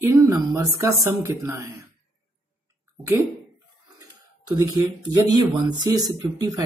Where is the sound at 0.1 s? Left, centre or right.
Centre.